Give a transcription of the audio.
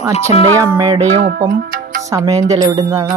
അച്ഛന്റെയും അമ്മയുടെയും ഒപ്പം സമയം ചെലവിടുന്നതാണ്.